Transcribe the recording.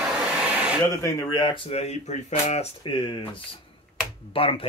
The other thing that reacts to that heat pretty fast is bottom paint.